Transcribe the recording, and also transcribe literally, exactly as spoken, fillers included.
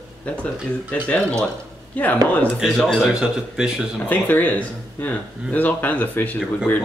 That's a is, is that a mullet? Yeah, a mullet is a fish also. Is, is there such a fish as a mullet? I think there is. Yeah. Mm. There's all kinds of fishes with weird.